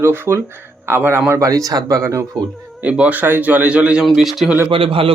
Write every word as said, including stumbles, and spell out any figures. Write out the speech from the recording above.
ফুল, আবার আমার বাড়ির ছাদ বাগানেও ফুল। এই বর্ষায় জলে জলে যেমন বৃষ্টি হলে পরে ভালো।